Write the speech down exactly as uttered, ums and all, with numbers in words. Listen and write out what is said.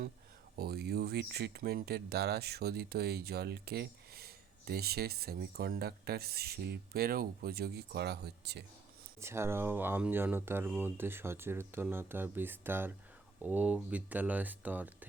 ও UV ট্রিটমেন্টের দ্বারা শোধিত এই জলকে দেশের সেমিকন্ডাক্টর শিল্পেরও উপযোগী করা হচ্ছে। এছাড়াও আমজনতার মধ্যে সচেতনতা বিস্তার ও বিদ্যালয় স্তর।